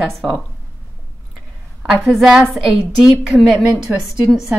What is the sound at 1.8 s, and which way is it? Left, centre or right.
A woman's voice, centre.